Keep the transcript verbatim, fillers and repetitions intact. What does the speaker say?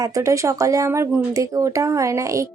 এতটা সকালে আমার ঘুম থেকে ওঠা হয় না।